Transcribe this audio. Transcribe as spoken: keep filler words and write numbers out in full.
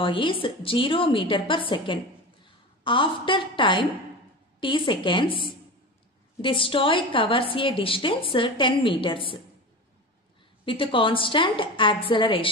Is zero meter per second. After time t seconds, this toy covers a distance ten meters with constant acceleration.